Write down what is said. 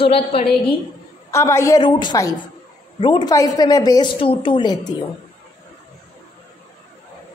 ज़रूरत पड़ेगी। अब आइए √5, √5 पे मैं बेस 2 2 लेती हूँ।